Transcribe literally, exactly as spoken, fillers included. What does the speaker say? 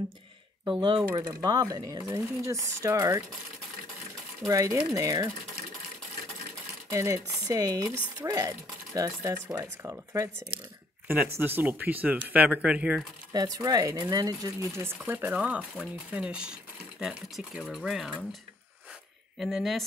Below where the bobbin is, and you can just start right in there, and it saves thread. Thus, that's why it's called a thread saver. And that's this little piece of fabric right here? That's right, and then it just, you just clip it off when you finish that particular round. And the next